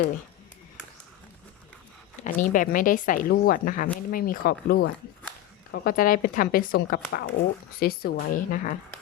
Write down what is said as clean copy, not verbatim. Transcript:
อันนี้แบบไม่ได้ใส่ลวดนะคะ ไม่มีขอบลวด เขาก็จะได้ไปทำเป็นทรงกระเป๋าสวยๆนะคะ